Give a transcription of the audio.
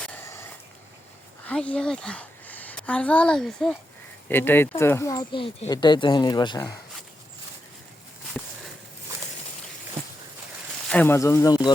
আর কি কথা আর ভালো লাগছে। এটাই তো হিনির বাসা, অ্যামাজন জঙ্গল।